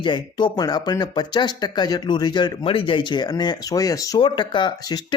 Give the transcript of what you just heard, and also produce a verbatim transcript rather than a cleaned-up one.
જાય તો પણ આપણને પચાસ ટકા જેટલું રિઝલ્ટ મળી જાય છે અને સોએ સો ટકા સિસ્ટમ.